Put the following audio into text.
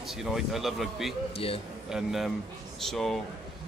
You know, I love rugby. And so.